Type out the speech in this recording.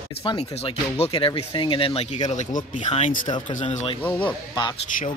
It's funny because like you'll look at everything and then like you gotta like look behind stuff because then it's like, oh look, boxed show.